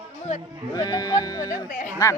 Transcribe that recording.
มืด มืดทั้งคน มืดทั้งแสง นั่น